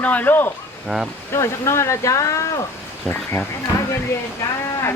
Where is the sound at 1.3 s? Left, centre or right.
Left.